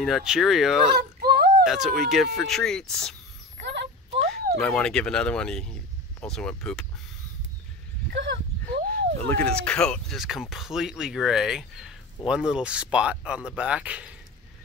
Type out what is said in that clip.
Nut Cheerio. That's what we give for treats. You might want to give another one. He also went poop. But look at his coat, just completely gray. One little spot on the back.